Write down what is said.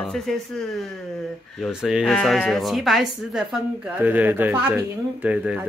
这些是有些山水画，齐白石的风格的那个花瓶，对。